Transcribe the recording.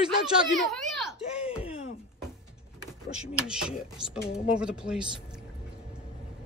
He's not chalky milk. Hurry up. Damn. Rushing me and shit. Spill all over the place.